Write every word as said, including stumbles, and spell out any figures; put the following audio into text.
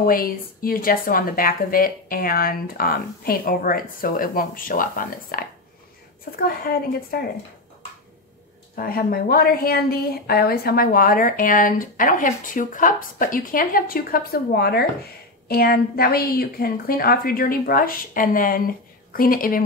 Always use gesso on the back of it and um, paint over it so it won't show up on this side. So let's go ahead and get started. So I have my water handy. I always have my water, and I don't have two cups, but you can have two cups of water, and that way you can clean off your dirty brush and then clean it even